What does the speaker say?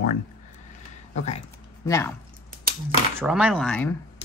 Okay, now draw my line.